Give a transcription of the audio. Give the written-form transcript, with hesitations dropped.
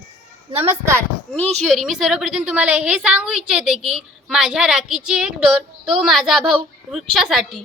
नमस्कार, मी ईश्वरी. मी सर्वप्रथम तुम्हाला हे सांगू इच्छिते की माझ्या राखीची एक डोर तो माझा भाऊ वृक्षासाठी.